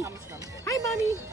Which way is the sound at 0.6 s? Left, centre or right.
Centre.